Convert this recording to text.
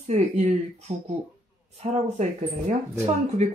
1994라고 써있거든요. 네.